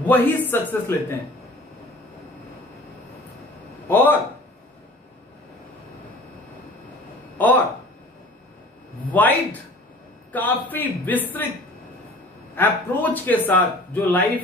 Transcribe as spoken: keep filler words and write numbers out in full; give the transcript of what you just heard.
वही सक्सेस लेते हैं। और और वाइड, काफी विस्तृत अप्रोच के साथ जो लाइफ।